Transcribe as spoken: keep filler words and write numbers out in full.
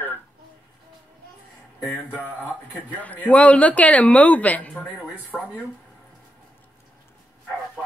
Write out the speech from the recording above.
And uh, could you have any Whoa, look at it moving. Tornado is from you?